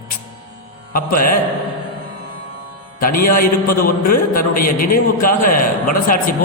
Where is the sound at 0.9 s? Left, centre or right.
Left.